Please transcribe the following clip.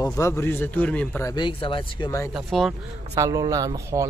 Va 104 ming пробег, заводской magnitofon, salonlarni.